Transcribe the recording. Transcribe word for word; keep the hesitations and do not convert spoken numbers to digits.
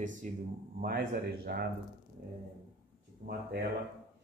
Tecido mais arejado, é, tipo uma tela.